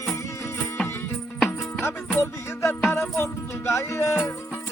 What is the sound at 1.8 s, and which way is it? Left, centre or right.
Music, left.